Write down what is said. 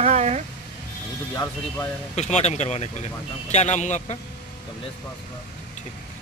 आए हैं? अभी तो बिहार शरीफ आया है पोस्टमार्टम करवाने के लिए। क्या नाम हुआ आपका? कमलेश पासवान। ठीक।